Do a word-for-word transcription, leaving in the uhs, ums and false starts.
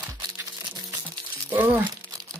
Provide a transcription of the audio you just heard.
Ah.